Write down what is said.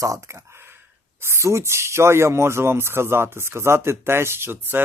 Суть, що я можу вам сказати? Сказати те, що це.